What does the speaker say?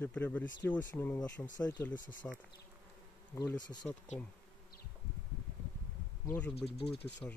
Приобрести осенью на нашем сайте Лесосад. Golesosad.com. Может быть, будет и саженцы.